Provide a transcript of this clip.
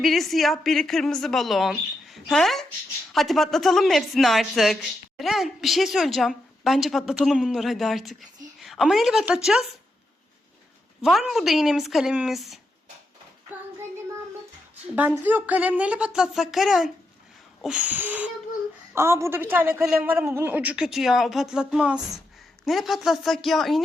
Biri siyah, biri kırmızı balon. He? Hadi patlatalım mı hepsini artık? Eren, bir şey söyleyeceğim. Bence patlatalım bunları hadi artık. Ama neyle patlatacağız? Var mı burada iğnemiz, kalemimiz? Ben kalem almadım. Bende de yok kalem. Neyle patlatsak Karen? Of. Aa, burada bir tane kalem var ama bunun ucu kötü ya. O patlatmaz. Neyle patlatsak ya? İğne.